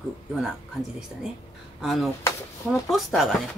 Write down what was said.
くような感じでしたね。このポスターがね、